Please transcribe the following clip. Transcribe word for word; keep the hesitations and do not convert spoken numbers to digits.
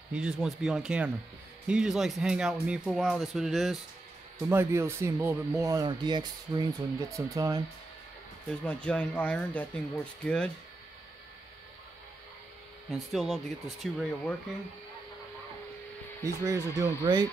He just wants to be on camera. He just likes to hang out with me for a while. That's what it is. We might be able to see him a little bit more on our D X screen so we can get some time. There's my giant iron. That thing works good. And still love to get this two radio working. These radios are doing great.